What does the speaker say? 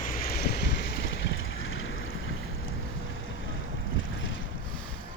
(no speech)